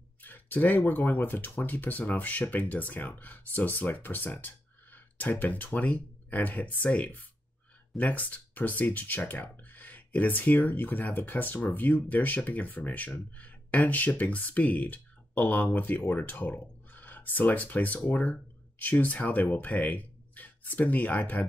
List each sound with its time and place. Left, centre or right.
0.2 s speech: left
18.3 s a sound: left
19.2 s speech: left